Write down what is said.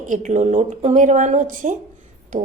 એટલો લોટ ઉમેરવાનો છે. તો